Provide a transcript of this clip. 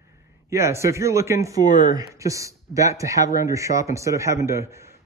Yeah, so if you're looking for just that to have around your shop instead of having to